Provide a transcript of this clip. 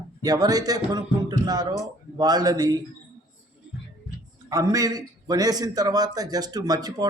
ఎవరైతే కొనుక్కుంటున్నారో వాళ్ళని అమ్మి కొనేసిన తర్వాత జస్ట్ మర్చిపో.